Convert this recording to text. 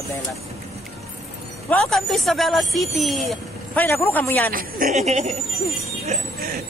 Isabela City. Welcome to Isabela City! Hoy, naguro kamu yan.